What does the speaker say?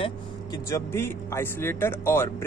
कि जब भी आइसोलेटर और